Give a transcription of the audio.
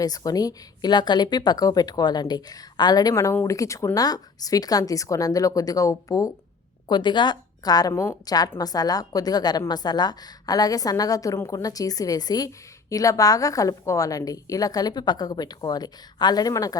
వేసుకొని ఇలా కలిపి పక్కకు పెట్టుకోవాలండి. ఆల్రెడీ మనం ఉడికించుకున్న స్వీట్ కార్న్ తీసుకొని అందులో కొద్దిగా ఉప్పు, కొద్దిగా కారము, చాట్ మసాలా, కొద్దిగా గరం మసాలా, అలాగే సన్నగా తురుముకున్న చీజ్ వేసి ఇలా బాగా కలుపుకోవాలండి. ఇలా కలిపి పక్కకు పెట్టుకోవాలి. ఆల్రెడీ మనం.